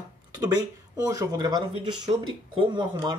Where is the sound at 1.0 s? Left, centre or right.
Centre.